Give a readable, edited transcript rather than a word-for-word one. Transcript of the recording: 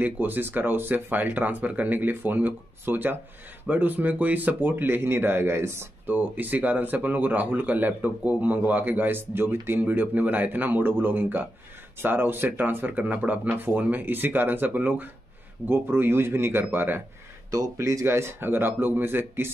कोशिश करा उससे फाइल ट्रांसफ़र करने के लिए फ़ोन में सोचा, बट उसमें कोई सपोर्ट ले ही नहीं रहा है गाइस। तो इसी कारण से अपन लोग राहुल का लैपटॉप को मंगवा के गाइस जो भी 3 वीडियो अपने बनाए थे ना मोटो ब्लॉगिंग का, सारा उससे ट्रांसफ़र करना पड़ा अपना फ़ोन में। इसी कारण से अपन लोग गोप्रो यूज भी नहीं कर पा रहे हैं। तो प्लीज़ गाइस अगर आप लोग में से किसी